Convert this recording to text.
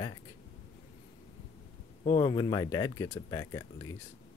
Back. Or when my dad gets it back, at least.